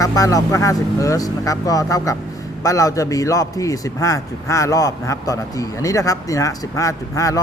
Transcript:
ครับบ้านเราก็ 50 เฮิร์ตซ์นะครับก็เท่ากับบ้านเราจะมีรอบที่ 15.5 รอบนะครับต่อนาที อันนี้นะครับนี่นะฮะ15.5 รอบ